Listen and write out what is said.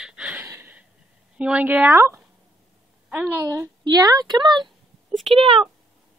You want to get out? Okay. Yeah, come on. Let's get out.